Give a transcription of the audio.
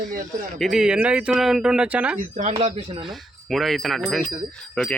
ఇది ఎన్నో ఈత ఉంటుండొచ్చానా? ఇది థర్డ్ లాక్టేషన్ అన్న. మూడో ఈతనట్టు ఫ్రెండ్స్. ఓకే.